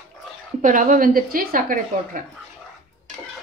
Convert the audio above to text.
இப்போ ரவை வெந்துருச்சு, சர்க்கரை போடுறேன்.